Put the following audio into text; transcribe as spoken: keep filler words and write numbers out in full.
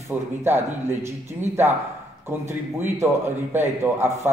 Difformità, di illegittimità, contribuito, ripeto, a far